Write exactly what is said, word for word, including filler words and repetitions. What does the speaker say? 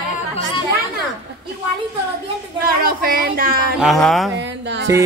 Diana, igualito los dientes de No lo ofenda. Ajá. Sí.